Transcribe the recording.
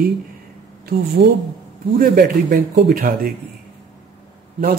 तो वो पूरे बैटरी बैंक को बिठा देगी। Now.